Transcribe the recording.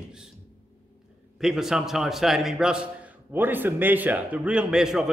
People sometimes say to me, Russ, what is the measure, the real measure of